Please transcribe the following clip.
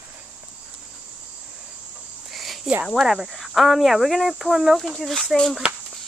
Yeah, whatever. Yeah, we're gonna pour milk into this thing.